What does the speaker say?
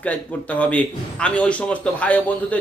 করতে হবে। আমি ওই সমস্ত ভাই ও বন্ধুদের।